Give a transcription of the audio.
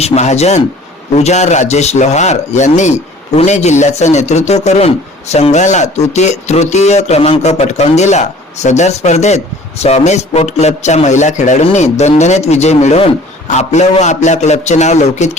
महाजन, पूजा राजेश लोहार यांनी पुणे जिल्ह्याचं नेतृत्व करून संघाला तृतीय क्रमांक पटकावून दिला. सदर स्पर्धेत स्वामी स्पोर्ट क्लबच्या महिला खेळाडूंनी दणदणीत विजय मिळवून आपलं व आपल्या क्लबचे नाव लौकिक.